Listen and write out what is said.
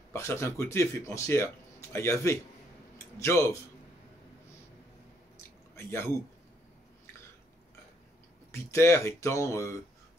Par certains côtés, fait penser à Yahvé, Jove, à Yahoo. Peter étant